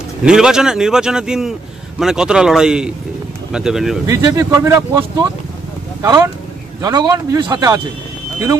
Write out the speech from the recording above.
নির্বাচনের দিন মানে কতটা লড়াই দেবেন? বিজেপি কর্মীরা প্রস্তুত, কারণ জনগণ বিজেপির সাথে আছে। তৃণমূল।